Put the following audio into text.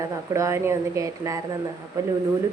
തക്കുടുവാവിനെ ഒന്ന് കയറ്റണമായിരുന്നെന്ന്. അപ്പോൾ ലുലുവിൽ.